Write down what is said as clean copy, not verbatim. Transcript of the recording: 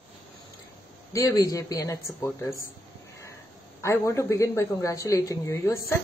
Dear BJP and its supporters, I want to begin by congratulating you. You are such